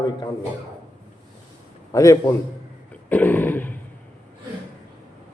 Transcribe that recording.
காண்போம். அதே போல்.